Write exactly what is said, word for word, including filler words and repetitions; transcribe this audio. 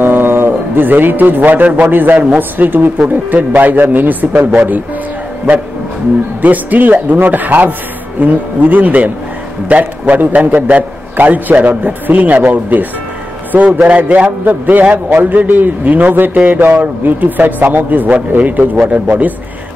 Uh, these heritage water bodies are mostly to be protected by the municipal body, but they still do not have in within them that what you can get that culture or that feeling about this. So there are, they have the, they have already renovated or beautified some of these water, heritage water bodies.